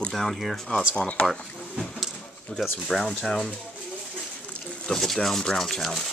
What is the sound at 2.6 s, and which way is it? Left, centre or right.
Speech, centre.